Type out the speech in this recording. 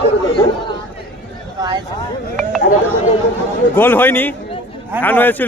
গোল হয়নি, হ্যান্ড হয়েছিল।